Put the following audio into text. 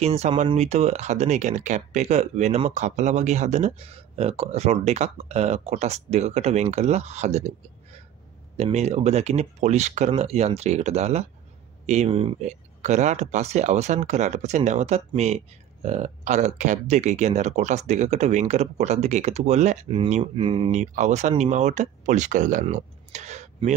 සමන්විතව හදන, ඒ කියන්නේ කැප් එක වෙනම කපලා වගේ හදන රොඩ් එකක් කොටස් දෙකකට වෙන් කරලා හදන එක. දැන් මේ ඔබ දකින්නේ පොලිෂ් කරන යන්ත්‍රයකට දාලා ඒ කරාට පස්සේ, අවසන් කරාට පස්සේ නැවතත් මේ අර කැප් දෙක, ඒ කියන්නේ අර කොටස් දෙකකට වෙන් කරපු කොටස් දෙක එකතු කරලා අවසන් නිමාවට පොලිෂ් කරගන්නවා. මේ.